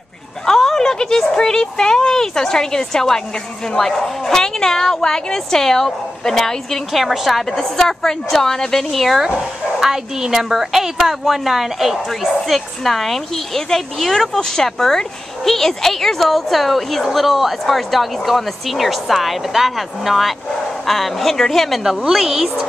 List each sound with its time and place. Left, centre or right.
0.5 s a woman's voice: centre
6.9 s speech: centre
7.4 s a woman's voice: centre
8.9 s a woman's voice: centre
22.1 s a woman's voice: centre